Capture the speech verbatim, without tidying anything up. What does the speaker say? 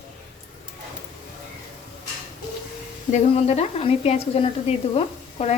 দেখুন বন্ধুরা, আমি পেঁয়াজ কুচানোটা দিয়ে দেবো কড়াই।